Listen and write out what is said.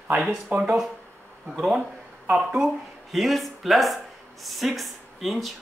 Highest point of groin up to heels plus 6 inch.